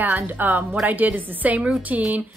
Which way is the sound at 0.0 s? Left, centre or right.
Right.